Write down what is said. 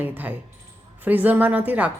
નહીં થાય. ફ્રીઝરમાં નથી રાખવું.